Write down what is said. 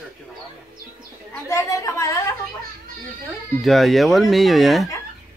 Antes del camarógrafo, pues. Ya llevo el mío ya.